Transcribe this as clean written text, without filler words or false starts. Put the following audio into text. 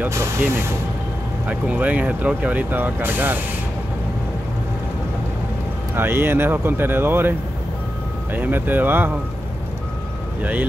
Otros químicos. Ahí como ven, ese troque ahorita va a cargar. Ahí en esos contenedores, ahí se mete debajo y ahí.